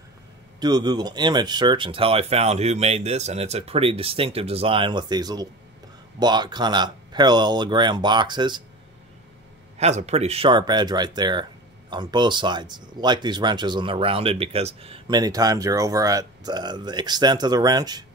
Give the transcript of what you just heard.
Do a Google image search until I found who made this, and it's a pretty distinctive design with these little kind of parallelogram boxes. Has a pretty sharp edge right there on both sides. I like these wrenches when they're rounded because many times you're over at the extent of the wrench.